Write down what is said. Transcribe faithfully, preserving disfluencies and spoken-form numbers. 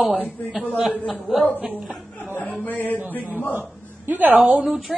He, he fell out in the whirlpool. Uh, my man had to pick him up. You got a whole new tree.